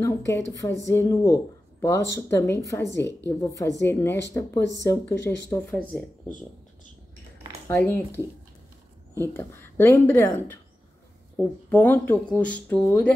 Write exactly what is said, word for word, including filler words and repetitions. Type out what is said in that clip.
Não quero fazer no O, posso também fazer. Eu vou fazer nesta posição que eu já estou fazendo os outros. Olhem aqui. Então, lembrando, o ponto costura.